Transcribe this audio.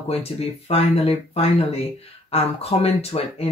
Going to be finally, finally coming to an end.